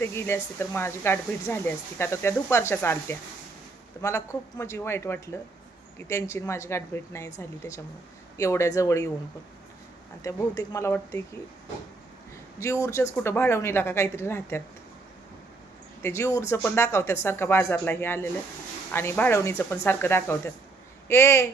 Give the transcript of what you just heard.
ते गेले असते तर माझी गाठभेट झाली असती, का तर त्या दुपारच्याच आलत्या. तर मला खूप म्हणजे वाईट वाटलं की त्यांची आणि माझी गाठभेट नाही झाली त्याच्यामुळं, एवढ्या जवळ येऊन पण. आणि त्या बहुतेक मला वाटते की जीवूरच्याच कुठं भाळवणीला का काहीतरी राहत्यात. ते जीवूरचं पण दाखवतात सारखं बाजारला हे आलेलं, आणि भाळवणीचं पण सारखं दाखवतात. ए.